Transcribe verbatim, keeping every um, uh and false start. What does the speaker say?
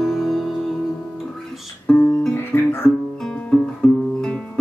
Hey, good bird.